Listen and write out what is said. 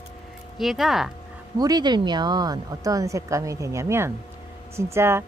얘가 물이 들면 어떤 색감이 되냐면 진짜